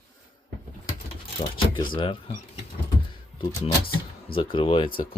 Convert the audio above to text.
Шкафчики зверху. Тут у нас закривається.